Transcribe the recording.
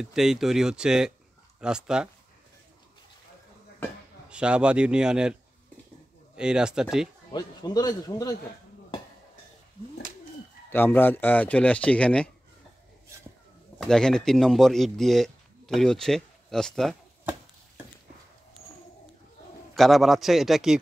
তেই তৈরি হচ্ছে রাস্তা, শাহবাদ ইউনিয়নের এই রাস্তাটি। সুন্দর হয়েছে, সুন্দর হয়েছে। তো আমরা চলে আসছি এখানে। দেখেন 3 নম্বর ইট দিয়ে তৈরি হচ্ছে রাস্তা। কারা বানাচ্ছে এটা? কি?